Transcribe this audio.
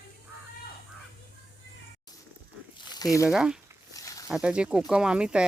हे बघा, आता जे कोकम आम्ही तयार.